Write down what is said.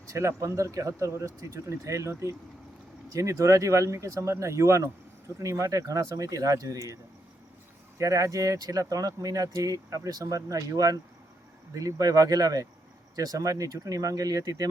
છેલ્લા 15 કે 17 વર્ષથી ચૂંટણી થયેલ નહોતી, જેની ધોરાજી વાલ્મીકી સમાજના યુવાનો ચૂંટણી માટે ઘણા સમયથી રાહ જોઈ રહ્યા હતા. ત્યારે આજે છેલ્લા 3 મહિનાથી આપણી સમાજના યુવાન દિલીપભાઈ વાઘેલાએ જે સમાજની ચૂંટણી માંગેલી હતી. તેમાં